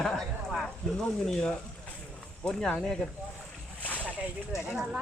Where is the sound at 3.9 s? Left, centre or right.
Left.